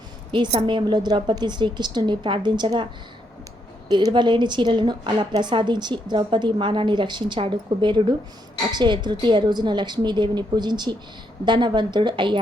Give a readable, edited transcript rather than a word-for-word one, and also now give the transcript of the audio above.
ఈ సమయంలో ద్రౌపది శ్రీకృష్ణుని ప్రార్థించగా ఇరవలేని చీరలను అలా ప్రసాదించి ద్రౌపది మానాన్ని రక్షించాడు కుబేరుడు. అక్షయ తృతీయ రోజున లక్ష్మీదేవిని పూజించి ధనవంతుడు అయ్యాడు.